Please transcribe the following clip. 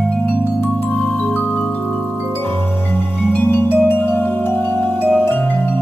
(no speech)